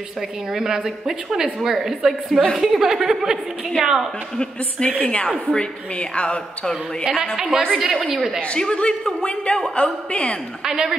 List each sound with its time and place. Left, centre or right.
0.5 s a woman's voice: centre
4.4 s a woman's voice: centre
6.6 s speech: centre
7.3 s a woman's voice: centre
8.5 s a woman's voice: centre
10.6 s a woman's voice: centre